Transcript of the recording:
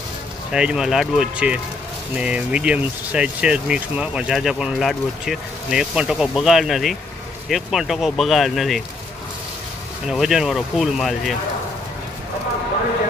સાઈઝમાં લાડવો જ છે ને મીડિયમ સાઈઝ છે મિક્સમાં, પણ ઝાઝા પણ લાડવો જ છે અને એક પણ ટકો બગાડ નથી, એક પણ ટકો બગાડ નથી અને વજનવાળો ફૂલ માલ છે.